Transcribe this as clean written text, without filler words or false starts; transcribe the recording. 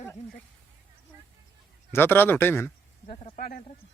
जत्रा आलो टाईम आहे ना. जत्रा पाडायला राहते.